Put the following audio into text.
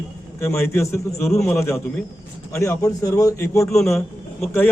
काही माहिती असेल तर जरूर मला द्या तुम्ही. आणि आपण सर्व एकवटलो ना, मग काही.